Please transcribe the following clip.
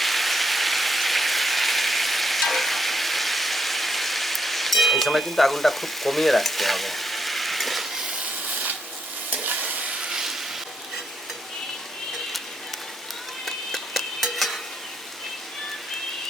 এই সময় কিন্তু আগুনটা খুব কমিয়ে রাখতে হবে।